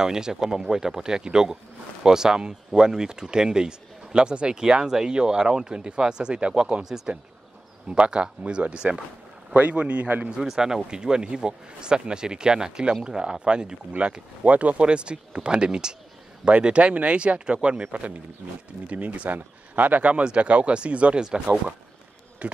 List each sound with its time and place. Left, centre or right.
0.0 s speech: centre
8.1 s speech: right
9.5 s speech: right
10.4 s speech: centre; by 21.2 s right
22.4 s speech: right